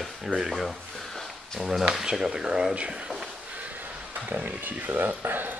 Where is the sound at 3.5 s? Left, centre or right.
Right.